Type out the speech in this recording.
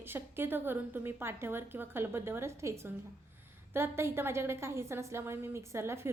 शक्यतो करून तुम्ही पाट्यावर किंवा खलबत्त्यावरच ठेचून घ्या. तर आत्ता इथं माझ्याकडे काहीच नसल्यामुळे मी मिक्सरला.